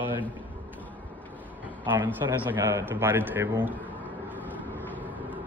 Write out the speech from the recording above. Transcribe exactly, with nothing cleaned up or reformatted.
Um, inside has like a divided table.